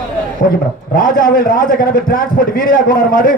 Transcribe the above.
Okay madam. Rajavel Raja Ganapathi transport Veeraiya Konar மாடு.